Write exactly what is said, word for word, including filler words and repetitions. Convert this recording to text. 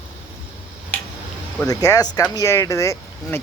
கொஞ்சம் கேஸ் கம்மியாயிடுது இன்னைக்கு.